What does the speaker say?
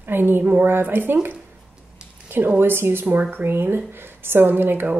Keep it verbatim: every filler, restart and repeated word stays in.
I need more of. I think I can always use more green, so I'm gonna go